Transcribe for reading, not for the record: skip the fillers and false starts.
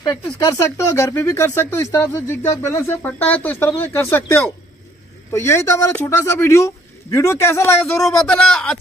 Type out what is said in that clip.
Practice कर सकते हो, घर पे भी कर सकते हो। इस तरह से zig zag balance से फटता है तो इस तरह से कर सकते हो। तो यही था हमारा छोटा सा वीडियो। वीडियो कैसा लगा जरूर बताना।